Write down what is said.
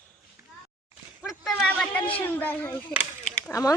প্রথমবার মতন সুন্দর হয়েছে। আমার।